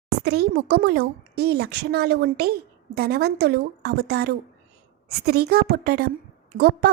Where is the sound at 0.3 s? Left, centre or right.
Right.